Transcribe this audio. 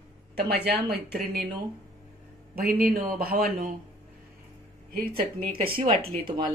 तर माझ्या मैत्रिणीनो, बहिणीनो, भावानो, ही चटणी कशी वाटली तुम्हाला?